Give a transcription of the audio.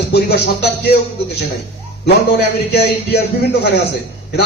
পরিবার সন্তান কেউ কিন্তু দেশে নাই, লন্ডন, আমেরিকা, ইন্ডিয়ার বিভিন্নখানে আছে। কিন্তু।